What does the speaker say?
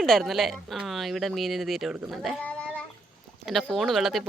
ഉണ്ടായിരുന്നല്ലേ? ആ, ഇവിടെ മീനിന് തീറ്റ കൊടുക്കുന്നുണ്ടേ. എന്റെ ഫോണ് വെള്ളത്തിൽ.